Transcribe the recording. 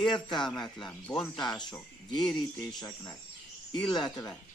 Értelmetlen bontások, gyérítéseknek, illetve